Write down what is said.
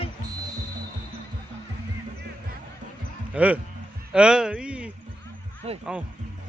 เออ เออ อี เฮ้ย เอา